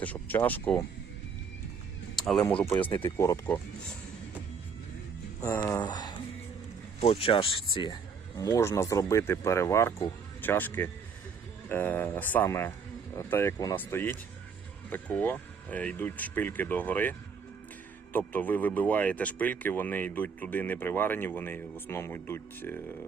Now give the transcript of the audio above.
Щоб чашку, але можу пояснити коротко. По чашці можна зробити переварку чашки саме так, як вона стоїть. Такого, йдуть шпильки догори. Тобто ви вибиваєте шпильки, вони йдуть туди не приварені, вони в основному йдуть.